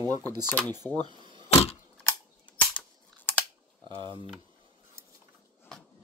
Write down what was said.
Work with the 74.